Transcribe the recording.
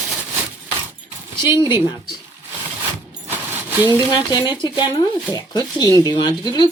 চিংড়ি মাছ। চিংড়ি মাছ এনেছি কেন? দেখো চিংড়ি মাছগুলো।